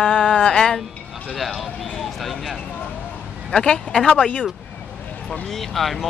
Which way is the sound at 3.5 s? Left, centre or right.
Left.